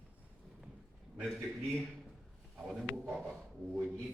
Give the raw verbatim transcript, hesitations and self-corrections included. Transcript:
Ми втеклі, а вони в окопах, у воді.